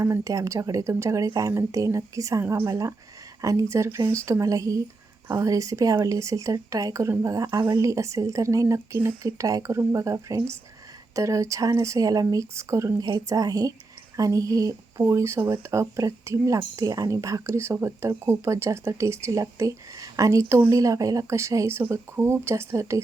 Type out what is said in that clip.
म्हणते आमच्याकडे, तुमच्याकडे काय म्हणते नक्की सांगा मला. आणि जर फ्रेंड्स तुम्हाला ही रेसिपी आवडली असेल तर ट्राय करून बघा. आवडली असेल तर नाही, नक्की नक्की ट्राय करून बघा फ्रेंड्स. तर छान असं याला मिक्स करून घ्यायचं आहे आणि ही पोळीसोबत अप्रतिम लागते आणि भाकरीसोबत तर खूपच जास्त टेस्टी लागते आणि तोंडी लावायला कशाही सोबत खूप जास्त टेस्टी.